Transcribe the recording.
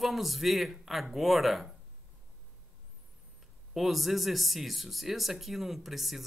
Vamos ver agora os exercícios. Esse aqui não precisa.